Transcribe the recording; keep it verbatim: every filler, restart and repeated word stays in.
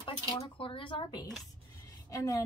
By four and a quarter is our base. And then